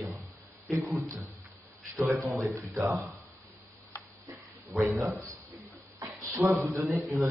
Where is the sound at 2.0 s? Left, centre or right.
Right.